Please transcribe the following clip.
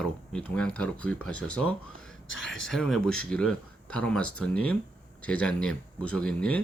이 동양 타로 구입하셔서 잘 사용해 보시기를 타로마스터님, 제자님, 무속인님.